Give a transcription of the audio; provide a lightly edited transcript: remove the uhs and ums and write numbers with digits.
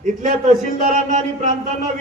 इथल्या तहसीलदारांना आणि प्रांतांना.